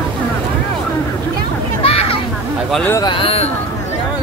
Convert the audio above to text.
Phải có nước ạ.